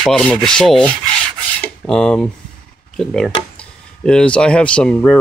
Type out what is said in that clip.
Bottom of the sole, getting better, is I have some rare